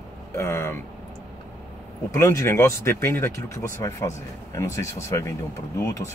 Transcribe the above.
O plano de negócios depende daquilo que você vai fazer. Eu não sei se você vai vender um produto ou se